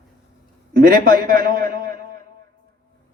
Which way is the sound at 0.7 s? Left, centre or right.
Right.